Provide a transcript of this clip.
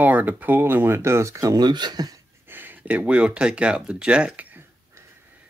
Hard to pull, and when it does come loose, it will take out the jack.